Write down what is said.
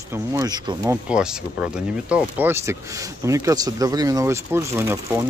Моечку, но он пластик, правда, не металл, пластик. Но мне кажется, для временного использования вполне.